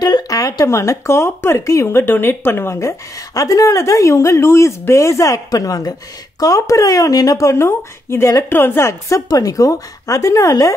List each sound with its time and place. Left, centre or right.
0.0 s a sound: left
0.7 s speech: left
9.3 s speech: left